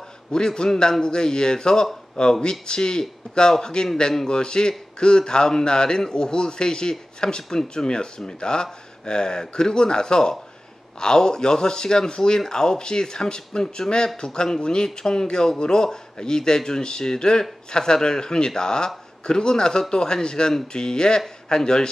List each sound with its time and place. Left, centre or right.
0.3 s speech: left